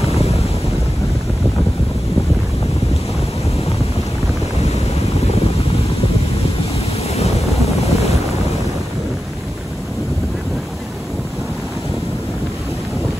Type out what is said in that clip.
(no speech)